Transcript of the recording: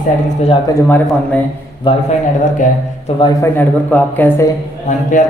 Settings पे जाकर जो हमारे फ़ोन में वाईफाई नेटवर्क है तो वाईफाई नेटवर्क को आप कैसे अनपेयर।